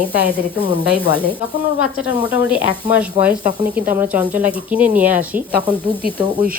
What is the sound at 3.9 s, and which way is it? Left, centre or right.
Speech, centre.